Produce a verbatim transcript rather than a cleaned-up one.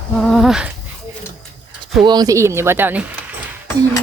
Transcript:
อ๋อ ผู้วงสิอิ่มอยู่บ่เจ้านี่